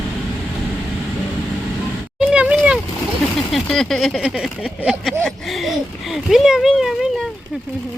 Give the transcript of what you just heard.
Milyang, Milyang. Milyang, Milyang, Milyang.